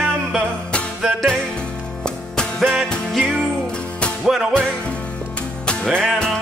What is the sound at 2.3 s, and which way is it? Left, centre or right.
Music, centre.